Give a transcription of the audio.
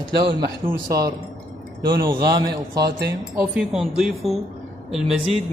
هتلاقوا المحلول صار لونه غامق وقاتم، أو فيكم تضيفوا المزيد.